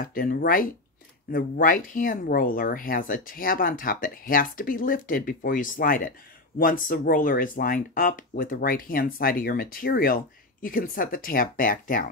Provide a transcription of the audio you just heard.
Left and right. And the right hand roller has a tab on top that has to be lifted before you slide it. Once the roller is lined up with the right hand side of your material, you can set the tab back down.